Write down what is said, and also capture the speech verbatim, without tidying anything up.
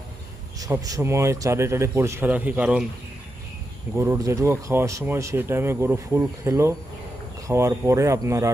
সব সময় চারে টারে পরিষ্কার রাখি, কারণ গরুর যেটুকু খাওয়ার সময় সেই টাইমে গরু ফুল খেলো, খাওয়ার পরে আপনার আর।